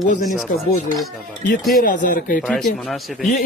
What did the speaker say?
वजन इसका बहुत है। ये 13,000 का है, ठीक है। मुनासिब। ये।